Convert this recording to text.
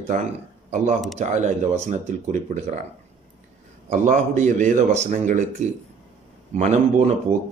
தான் அல்லாஹு தஆலா இந்த வசனத்தில் குறிப்பிடுகிறான். அல்லாஹுடைய வேத வசனங்களுக்கு மனம் போன போக்கு.